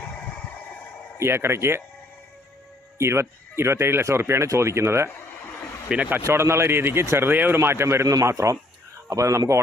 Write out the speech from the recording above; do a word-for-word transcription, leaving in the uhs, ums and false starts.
ഏക്കറയ്ക്ക് ഇരുപത് ഇരുപത്തേഴ് ലക്ഷം റുപ്യാണ് ചോദിക്കുന്നത്. പിന്നെ കച്ചവടം എന്നുള്ള രീതിക്ക് ചെറിയ ഒരു മാറ്റം വരുന്നു മാത്രം. അപ്പോൾ നമുക്ക്.